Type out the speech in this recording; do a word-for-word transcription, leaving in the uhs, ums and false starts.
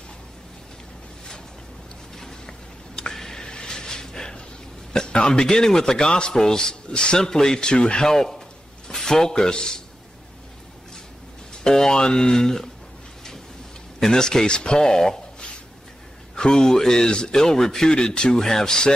I'm beginning with the Gospels simply to help focus on, in this case, Paul, who is ill-reputed to have said,